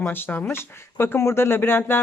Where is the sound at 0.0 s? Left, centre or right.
Left.